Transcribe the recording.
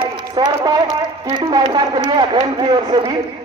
100 रुपए टीटू भाई साहब के लिए अखंड की ओर से भी।